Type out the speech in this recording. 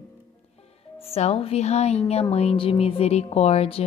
Salve, Rainha, Mãe de Misericórdia.